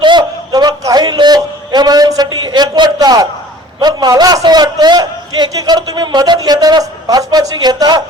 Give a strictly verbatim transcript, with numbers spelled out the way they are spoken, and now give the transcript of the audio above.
तेव्हा काही लोक M I am साठी एकवटतात. मग मला असं वाटतं की एकीकडे तुम्ही मदत घेताना भाजपाची घेता.